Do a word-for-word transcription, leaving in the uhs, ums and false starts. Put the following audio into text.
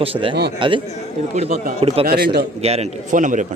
వస్తుంది అది? ఇది కుడి పక్క. కుడి పక్క. Guarantee. Guarantee. Phone number చెప్పండి.